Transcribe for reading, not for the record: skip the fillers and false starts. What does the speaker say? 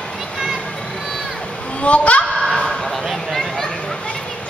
මොකක්?